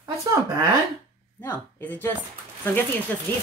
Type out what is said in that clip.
That's not bad. No. Is it just... So I'm guessing it's just these.